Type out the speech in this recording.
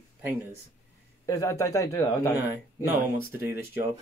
Painters. They don't do that. I don't. No, no one wants to do this job.